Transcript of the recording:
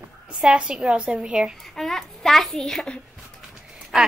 Sassy girls over here. I'm not sassy.